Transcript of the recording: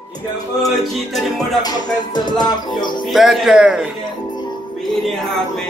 You got OG, tell the motherfuckers to laugh your bitch Better. ass nigga. We eating hard, man.